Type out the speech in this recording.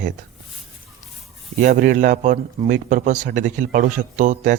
आहेत. या ब्रीडला आपण मीट पर्पजसाठी देखील पाळू शकतो. त्याच.